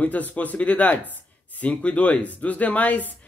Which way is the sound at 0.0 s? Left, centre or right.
Left.